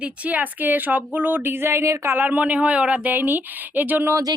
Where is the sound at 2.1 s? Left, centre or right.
Right.